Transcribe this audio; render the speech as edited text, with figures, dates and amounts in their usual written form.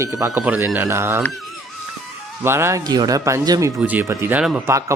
இன்றைக்கி பார்க்க போகிறது என்னென்னா, வராகியோட பஞ்சமி பூஜையை பற்றி தான் நம்ம பார்க்க.